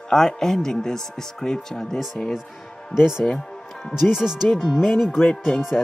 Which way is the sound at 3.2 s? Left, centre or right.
Centre.